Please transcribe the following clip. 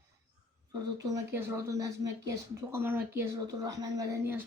Surat Tur Makkiyah, Surat Nas Makkiyah, Surat Qamar Makkiyah, Surat Rahman Madaniyah.